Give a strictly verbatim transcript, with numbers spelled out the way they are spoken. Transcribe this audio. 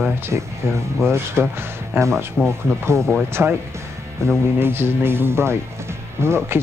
Poetic uh, words for how much more can a poor boy take when all he needs is an even break. A lot of kids.